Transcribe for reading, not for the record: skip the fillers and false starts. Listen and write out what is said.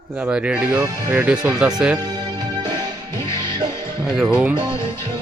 আবার radio radio চলতেছে। এই যে হোম।